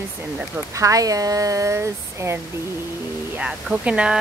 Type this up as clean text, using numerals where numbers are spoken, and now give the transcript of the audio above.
And the papayas and the coconut.